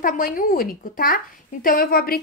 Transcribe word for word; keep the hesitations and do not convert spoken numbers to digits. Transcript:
Tamanho único, tá? Então, eu vou abrir